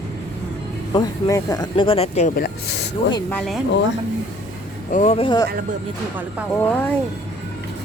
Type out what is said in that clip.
โอ้ยแม่ก็นึกว่านัดเจอไปละ หนูเห็นมาแล้วหนูว่ามัน โอ้ไปเถอะ ระเบิดมันจะถูกกว่าหรือเปล่า โอ้ย